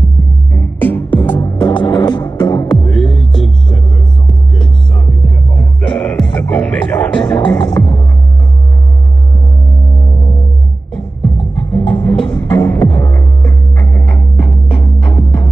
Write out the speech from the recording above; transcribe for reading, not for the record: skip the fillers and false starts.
DJ Jefferson, quem sabe o que é bom, dança com o melhor.